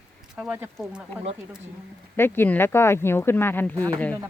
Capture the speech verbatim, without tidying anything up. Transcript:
ค่อยว่าจะปรุงแล้วค่อยจะเทลูกชิ้น ได้กินแล้วก็หิวขึ้นมาทันทีเลย กินเลยนะ